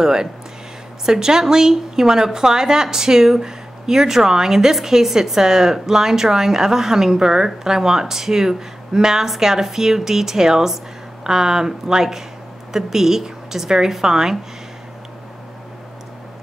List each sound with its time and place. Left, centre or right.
0.0 s a woman's voice: centre